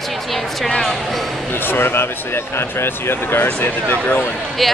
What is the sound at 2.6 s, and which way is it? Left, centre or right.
Speech, left.